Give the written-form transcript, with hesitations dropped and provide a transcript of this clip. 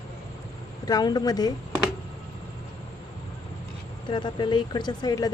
राऊंडमध्ये. तर आता आपल्याला इकडच्या साईडला.